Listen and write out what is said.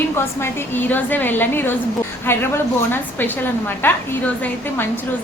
దీనికోసం అయితే ఈ రోజే వెళ్ళాను. ఈ రోజు హైదరాబాద్ బోనాలు స్పెషల్ అనమాట. ఈ రోజు అయితే మంచి రోజు.